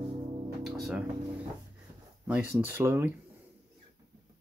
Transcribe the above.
So, nice and slowly.